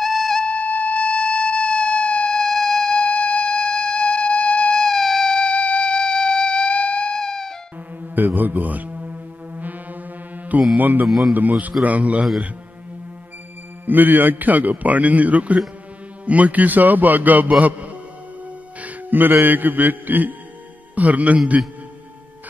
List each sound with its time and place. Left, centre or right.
0.0 s music: centre
0.4 s music: left
8.0 s music: right
10.8 s a man's voice: right
11.1 s a man's voice: centre
11.8 s a man's voice: right
13.8 s a man's voice: right
18.8 s music: right
19.4 s a man's voice: right